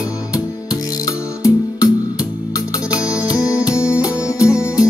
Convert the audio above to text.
(no speech)